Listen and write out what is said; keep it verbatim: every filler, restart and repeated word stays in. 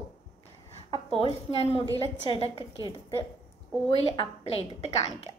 അപ്പോൾ ഞാൻ മുടിയിലെ ചെടക്കൊക്കെ എടുത്ത് ഓയിൽ അപ്ലൈ ചെയ്തിട്ട് കാണിക്കാം.